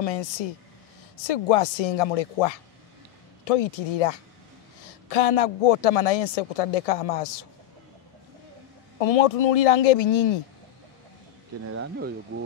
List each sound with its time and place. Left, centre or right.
0.0 s speech: left
9.0 s speech: left
11.6 s speech: right